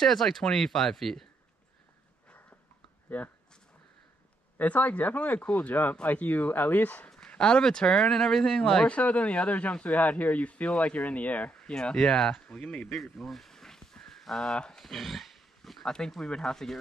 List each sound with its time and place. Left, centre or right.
0.0 s speech: centre
3.1 s speech: left
4.6 s speech: left
6.0 s speech: left
7.3 s speech: left
8.0 s speech: centre
8.8 s speech: left
11.7 s speech: left
12.9 s a sound: centre
14.3 s speech: centre
14.7 s dog: centre
15.8 s speech: centre